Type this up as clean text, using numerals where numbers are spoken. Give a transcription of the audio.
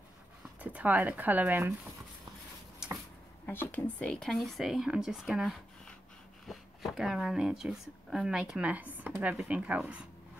to tie the colour in. As you can see, can you see? I'm just gonna go around the edges and make a mess of everything else.